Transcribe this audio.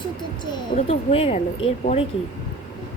ওটা তো হয়ে গেল, এরপরে কি?